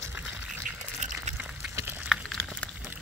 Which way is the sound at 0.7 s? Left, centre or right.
Right.